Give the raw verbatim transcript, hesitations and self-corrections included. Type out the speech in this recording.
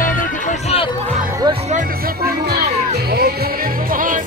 There's the first lap. We're starting to separate now. Oh, coming in from behind.